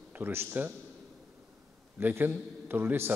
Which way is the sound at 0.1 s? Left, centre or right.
Right.